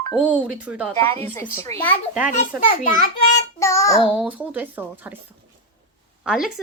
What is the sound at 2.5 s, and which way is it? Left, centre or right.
Speech, centre.